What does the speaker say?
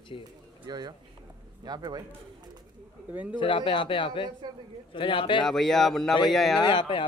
यो यो यहाँ पे भाई। सर यहाँ पे, यहाँ पे, यहाँ पे सर, यहाँ पे। मुन्ना भैया, मुन्ना भैया यहाँ। यहाँ पे।